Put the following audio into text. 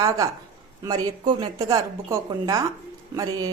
బాగా మరి ఎక్కువ మెత్తగా రుబ్బుకోకుండా మరి.